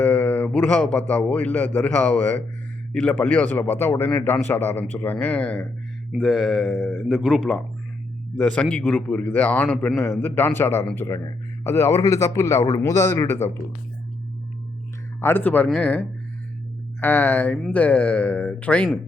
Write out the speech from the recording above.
புர்ஹாவை பார்த்தாவோ இல்லை தர்காவை இல்லை பள்ளிவாசலை பார்த்தா உடனே டான்ஸ் ஆட ஆரம்பிச்சிடுறாங்க. இந்த இந்த குரூப்லாம், இந்த சங்கி குரூப் இருக்குது, ஆணும் பெண்ணும் வந்து டான்ஸ் ஆட ஆரம்பிச்சிடுறாங்க. அது அவர்களுடைய தப்பு இல்லை, அவர்களுடைய மூதாதையர்களுடைய தப்பு. அடுத்து பாருங்கள், இந்த ட்ரெயின்.